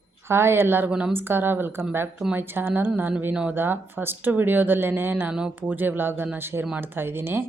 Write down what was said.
Hi, ಎಲ್ಲರಿಗೂ ನಮಸ್ಕಾರ. Welcome back to my channel. ನಾನು ವಿನೋದ. ಫಸ್ಟ್ ವಿಡಿಯೋದಲ್ಲೇ ನಾನು ಪೂಜೆ ವ್ಲಾಗನ್ನು ಶೇರ್ ಮಾಡ್ತಾ ಇದ್ದೀನಿ.